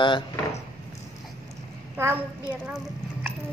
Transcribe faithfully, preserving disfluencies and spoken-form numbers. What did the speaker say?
Ngamuk dia, ngamuk.